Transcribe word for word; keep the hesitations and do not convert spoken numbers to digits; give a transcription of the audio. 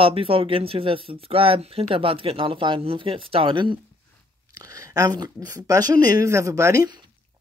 Uh, before we get into this, subscribe, hit that button to get notified, and let's get started. I have special news, everybody.